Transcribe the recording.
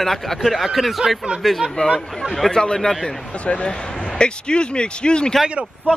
And I couldn't stray from the vision, bro. It's all or nothing. That's right there. Excuse me, excuse me. Can I get a fucking